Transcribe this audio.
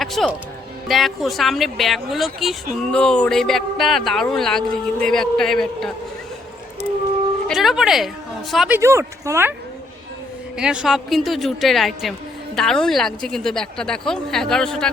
100। দেখো সামনে ব্যাগগুলো কি সুন্দর, এই ব্যাগটা দারুণ লাগছে কিন্তু, এই ব্যাগটা এটার ওপরে সবই জুট তোমার, এখানে সব কিন্তু জুটের আইটেম, দারুণ লাগছে কিন্তু ব্যাগটা। দেখো 1100 টাকা।